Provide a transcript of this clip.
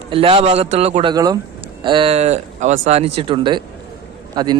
എല്ലാ ഭാഗത്തുള്ള കുടകളും അവസാനിച്ചിട്ടുണ്ട്. അതിന്.